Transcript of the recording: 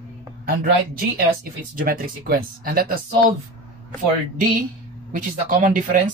And write GS if it's geometric sequence. And let us solve for D, which is the common difference.